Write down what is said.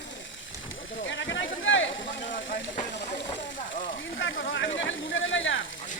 চিন্তা করো, আমি না খালি মনে লইলাম।